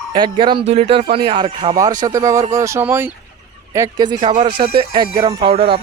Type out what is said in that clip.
1 গ্রাম 2 litre পানি। আর খাবার সাথে ব্যবহার করার সময় 1 কেজি খাবারের সাথে 1 গ্রাম পাউডার।